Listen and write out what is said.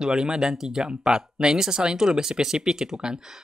25, dan 34. Nah, ini sasarannya itu lebih spesifik gitu kan.